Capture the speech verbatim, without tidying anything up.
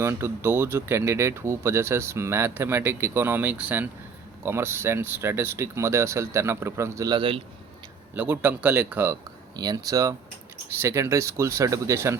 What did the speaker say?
To those candidate who possesses mathematic, economics and commerce and स्टॅटिस्टिकमध्ये असेल त्यांना preference दिला जाईल. लघु टंकलेखक यांचं secondary school certification.